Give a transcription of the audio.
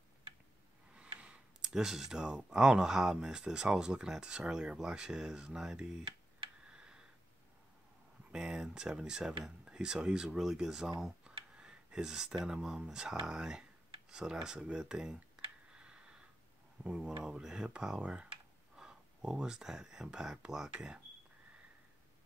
This is dope. I don't know how I missed this. I was looking at this earlier. Block shed is 90. Man, 77. He's a really good zone. His stamina is high, so that's a good thing. We went over the hit power. What was that impact blocking?